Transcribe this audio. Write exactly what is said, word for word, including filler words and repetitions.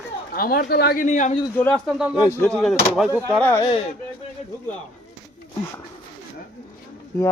আমার তো লাগেনি, আমি যদি জোরে আসতাম তাহলে। এই সে ঠিক আছে, তোর ভাই খুব তাড়া। এই। ঢুকলাম।